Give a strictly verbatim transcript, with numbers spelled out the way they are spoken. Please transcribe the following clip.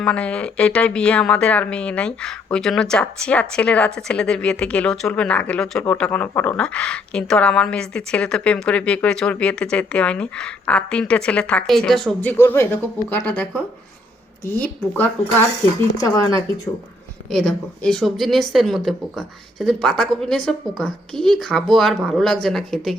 মানে এটাই বিয়ে আমাদের, আর মেয়ে নাই, ওই জন্য যাচ্ছি। আর ছেলেরা আছে, ছেলেদের বিয়েতে গেলেও চলবে, না গেলেও চলবে, ওটা কোনো বড় না। কিন্তু আর আমার মেজদির ছেলে তো প্রেম করে বিয়ে করেছে, ওর বিয়েতে যেতে হয়নি। আর তিনটে ছেলে থাকছে। এইটা সবজি করবো, এই দেখো পোকাটা দেখো, কি পোকা টোকা, আর খেতে ইচ্ছা করে না কিছু। এই দেখো এই সবজি নিয়ে এসছে, এর মধ্যে পোকা। সেদিন পাতাকপি নিয়ে এসে পোকা, কি খাবো আর ভালো লাগছে না খেতে।